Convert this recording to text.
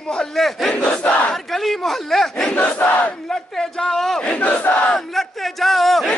मोहल्ले हिंदुस्तान, हर गली मोहल्ले हिंदुस्तान, तुम लड़ते जाओ हिंदुस्तान, तुम लड़ते जाओ।